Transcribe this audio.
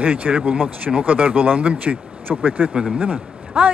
Heykeli bulmak için o kadar dolandım ki çok bekletmedim değil mi? Ha.